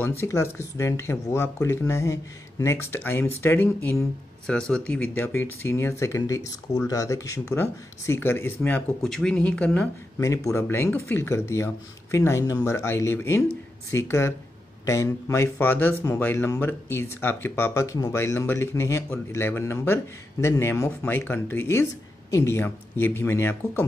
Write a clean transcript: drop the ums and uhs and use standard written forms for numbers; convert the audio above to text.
कौन सी क्लास के स्टूडेंट हैं वो आपको लिखना है। Next, I am studying in Saraswati Vidyapeeth senior secondary school Radhakishanpura Sikar. इसमें आपको कुछ भी नहीं करना, मैंने पूरा ब्लैंक फिल कर दिया। फिर 9 number, I live in Sikar. 10, my father's mobile number is, आपके पापा की मोबाइल नंबर लिखने हैं। और 11 number, the name of my country is India, ये भी मैंने आपको।